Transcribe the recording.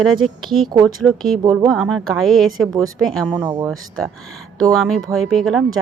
এরা যে কী করছিল কি বলবো, আমার গায়ে এসে বসবে এমন অবস্থা। তো আমি ভয় পেয়ে গেলাম।